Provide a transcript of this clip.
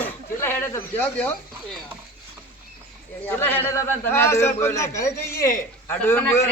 કેટલા હેડે તમે? બેહો, બેહો. કેટલા હેડે હતા તમે? આ ડોયો બોયો સરપંચના ઘરે જઈએ. આ ડોયો બોયો.